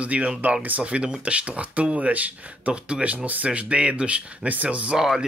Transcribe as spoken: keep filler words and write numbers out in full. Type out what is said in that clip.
Dylan Dog sofrendo muitas torturas, torturas nos seus dedos, nos seus olhos.